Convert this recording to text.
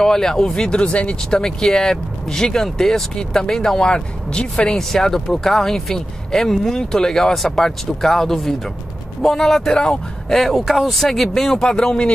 Olha o vidro Zenit também, que é gigantesco e também dá um ar diferenciado para o carro. Enfim, é muito legal essa parte do carro, do vidro. Bom, na lateral, o carro segue bem o padrão Mini.